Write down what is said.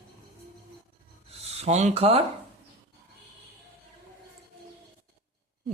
সংখ্যার।